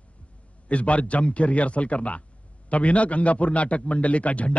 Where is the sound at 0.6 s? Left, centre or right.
Left.